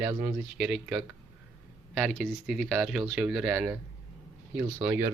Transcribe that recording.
Yazmanıza hiç gerek yok. Herkes istediği kadar çalışabilir yani. Yıl sonu gör.